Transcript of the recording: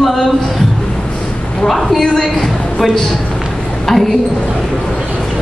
Loved rock music, which I